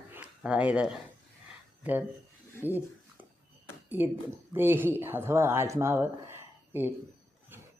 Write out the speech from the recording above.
അതായത് ഇത് ഈ ദേഹി അഥവാ ആത്മാവ് ഈ.